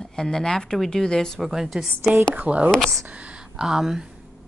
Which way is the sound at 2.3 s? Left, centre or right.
Right.